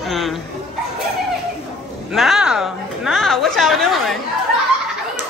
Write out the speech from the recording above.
No, what y'all doing?